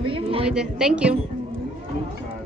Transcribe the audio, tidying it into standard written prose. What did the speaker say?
Thank you.